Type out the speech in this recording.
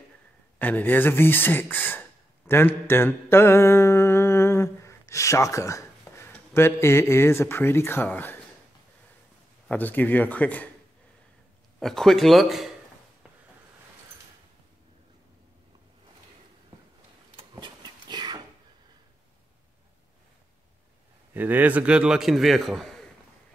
And it is a V6. Dun, dun, dun. Shocker. But it is a pretty car. I'll just give you a quick look. It is a good looking vehicle.